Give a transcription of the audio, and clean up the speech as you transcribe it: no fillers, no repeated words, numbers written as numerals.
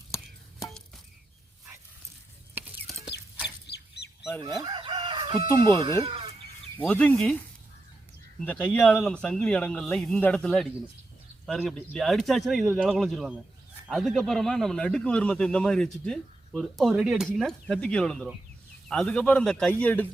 பாருங்க, குத்தும்போது ஒதுங்கி இந்த கையால் நம்ம சங்கிலி இடங்கள்ல இந்த இடத்துல அடிக்கணும். பாருங்க, இப்படி இப்படி அடிச்சாச்சுன்னா இதில் நில குழஞ்சிருவாங்க. அதுக்கப்புறமா நம்ம நடுக்கு வருமத்தை இந்த மாதிரி வச்சுட்டு ஒரு ரெடி அடிச்சிங்கன்னா கத்தி கீழே விழுந்துரும். அதுக்கப்புறம் இந்த கையை எடுத்து.